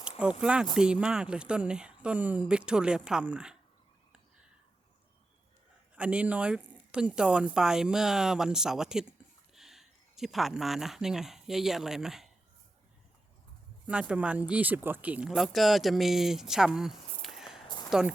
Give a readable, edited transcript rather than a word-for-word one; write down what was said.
ออกรากดีมากเลยต้นนี้ ต้นวิกตอเรียพลัมนะ อันนี้น้อยเพิ่งตอนไปเมื่อวันเสาร์อาทิตย์ ที่ผ่านมานะ นี่ไงเยอะแยะเลยไหม น่าประมาณ20กว่ากิ่ง แล้วก็จะมีชำ ตอน